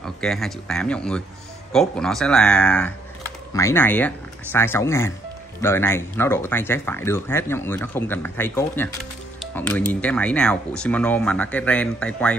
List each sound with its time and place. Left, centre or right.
0.0 s speech: centre